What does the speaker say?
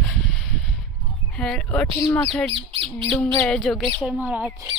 है। अठीन माखे डूंगर है जोगेश्वर महाराज।